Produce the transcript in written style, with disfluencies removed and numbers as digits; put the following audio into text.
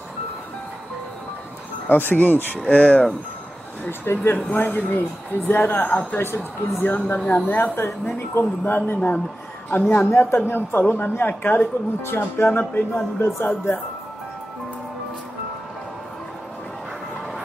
É o seguinte, Eles têm vergonha de mim. Fizeram a festa de 15 anos da minha neta, nem me convidaram nem nada. A minha neta mesmo falou na minha cara que eu não tinha perna para ir no aniversário dela.